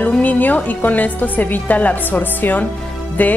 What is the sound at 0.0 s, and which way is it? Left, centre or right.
A woman's voice, left.